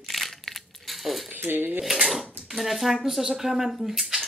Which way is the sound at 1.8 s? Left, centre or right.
Centre.